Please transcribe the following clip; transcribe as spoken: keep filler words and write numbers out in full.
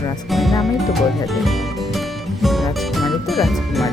রাজকুমারী নামেই তো বোঝা যায়, রাজকুমারী তো রাজকুমারী।